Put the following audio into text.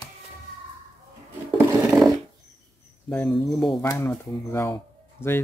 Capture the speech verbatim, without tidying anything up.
Đây là những cái bộ van và thùng dầu, dây.